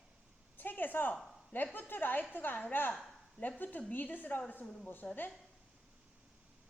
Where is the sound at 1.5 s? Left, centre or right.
Left.